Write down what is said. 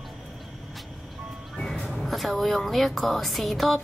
我就會用呢一個士多。